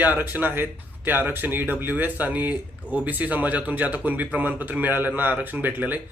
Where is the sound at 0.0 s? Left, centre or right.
Right.